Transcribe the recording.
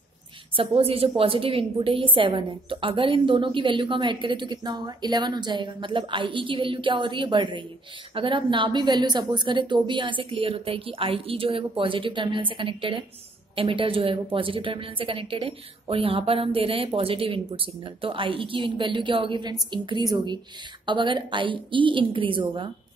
Suppose ये जो positive input है ये 7 है, तो अगर इन दोनों की वैल्यू का हम ऐड करें तो कितना होगा, 11 हो जाएगा। मतलब IE की वैल्यू क्या हो रही है, बढ़ रही है। अगर आप ना भी वैल्यू सपोज करें तो भी यहाँ से क्लियर होता है कि IE जो है वो पॉजिटिव टर्मिनल से कनेक्टेड है, एमिटर जो है वो पॉजिटिव टर्मिनल से कनेक्टेड है, और यहाँ पर हम दे रहे हैं positive input signal, तो IE की वैल्यू क्या होगी फ्रेंड्स, इंक्रीज होगी। अब अगर IE increase होगा।